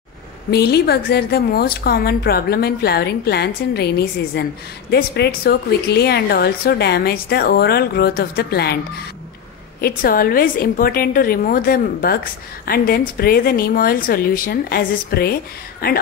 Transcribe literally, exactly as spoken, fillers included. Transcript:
Mealybugs are the most common problem in flowering plants in rainy season. They spread so quickly and also damage the overall growth of the plant. It's always important to remove the bugs and then spray the neem oil solution as a spray and